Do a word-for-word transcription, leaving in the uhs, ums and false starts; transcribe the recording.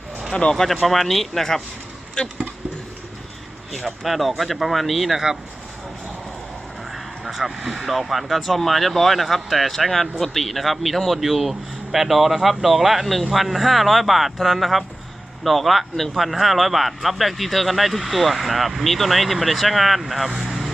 หน้าดอกก็จะประมาณนี้นะครับอึ๊บ นี่ครับหน้าดอกก็จะประมาณนี้นะครับ นะครับ ดอกผ่านการซ่อมมาเรียบร้อยนะครับ แต่ใช้งานปกตินะครับ มีทั้งหมดอยู่ แปด ดอกนะครับ ดอกละ พันห้าร้อย บาทเท่านั้นนะครับ ดอกละ พันห้าร้อย บาท รับแลกตีเทิร์นกันได้ทุกตัวนะครับ มีตัวไหนที่ไม่ได้ใช้งานนะครับ